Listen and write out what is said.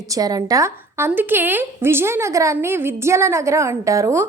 ఇచ్చారంట. అందుకే విజయనగరాన్ని విద్యల నగరం అంటారు.